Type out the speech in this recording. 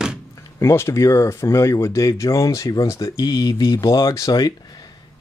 And most of you are familiar with Dave Jones. He runs the EEVblog site.